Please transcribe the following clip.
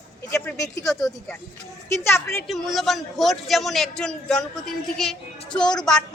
এটি আপনার ব্যক্তিগত অধিকার। কিন্তু আপনার একটি মূল্যবান ভোট যেমন একজন জনপ্রতিনিধিকে চোর বাটপার।